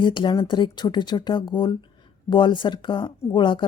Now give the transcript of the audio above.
घेतल्यानंतर एक छोटा छोटा गोल बॉलसारखा गोळा.